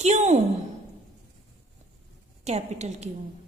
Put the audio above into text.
Q, capital Q.